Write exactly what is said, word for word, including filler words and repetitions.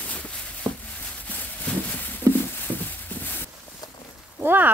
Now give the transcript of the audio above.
우와.